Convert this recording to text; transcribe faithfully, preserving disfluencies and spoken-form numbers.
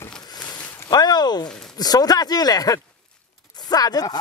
哎呦，送他进来，啥这？